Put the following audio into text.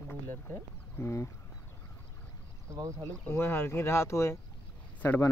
बूलर के। तो बहुत हलुक। वो हल्की रात होए। सड़बन।